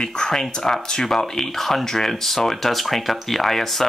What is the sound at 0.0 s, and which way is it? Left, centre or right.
Speech, centre.